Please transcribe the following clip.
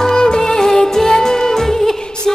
的情。